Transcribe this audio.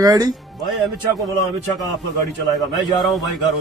गाड़ी? भाई अमित शाह को बोला, अमित शाह का आपका गाड़ी चलाएगा। मैं जा रहा हूँ भाई घर।